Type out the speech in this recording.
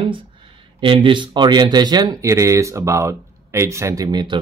In this orientation, it is about 8 cm.